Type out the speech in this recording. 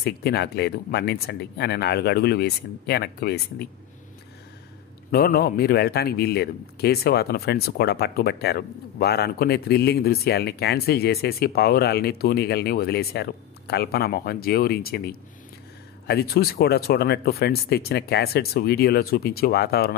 శక్తి నాకు లేదు, మన్నించండి అని 4 అడుగులు వేసింది, వెనక్కి వేసింది. నో నో, మీరు వెళ్ళటానికి వీల్లేదు. కేశవ్ అతని ఫ్రెండ్స్ కూడా పట్టుబట్టారు. వారు అనుకునే థ్రిల్లింగ్ దృశ్యాల్ని క్యాన్సిల్ చేసేసి పావురాల్ని తూనిగల్ని వదిలేశారు. కల్పన మొహం జేవురించింది. అది చూసి కూడా చూడనట్టు ఫ్రెండ్స్ తెచ్చిన క్యాసెట్స్ వీడియోలో చూపించి వాతావరణం.